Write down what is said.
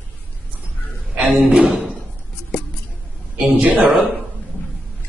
And indeed, in general,